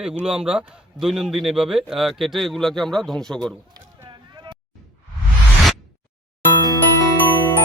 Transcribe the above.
এগুলো আমরা দৈনন্দিন এভাবে কেটে এগুলাকে আমরা ধ্বংস করব।